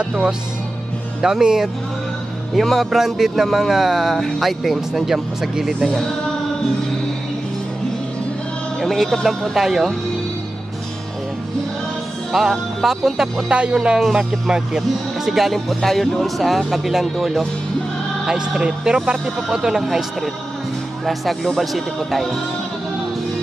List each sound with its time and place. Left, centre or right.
1.2 s speech: centre
2.5 s speech: centre
8.8 s speech: centre
12.3 s speech: centre
13.5 s speech: centre